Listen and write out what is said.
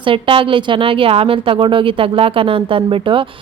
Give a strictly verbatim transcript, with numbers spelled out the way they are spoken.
Set ಆಗಲಿ ಚೆನ್ನಾಗಿ, ಆಮೇಲೆ ತಗೊಂಡೋಗಿ ತಗ್ಲಾಕನ ಅಂತ ಅಂದ್ಬಿಟ್ಟು.